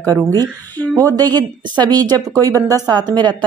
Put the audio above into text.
करूंगी। वो देखिए सभी जब कोई बंदा साथ में रहता।